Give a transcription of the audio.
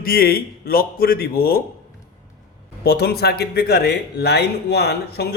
দিয়েই লক করে দিব। প্রথম সার্কিট ব্রেকারে লাইন 1 সংযোগ।